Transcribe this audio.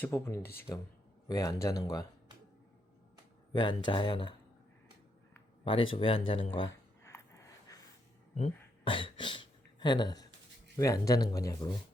15분인데 지금 왜 안 자는 거야? 왜 안 자, 하연아? 말해줘, 왜 안 자는 거야? 응? 하연아, 왜 안 자는 거냐고.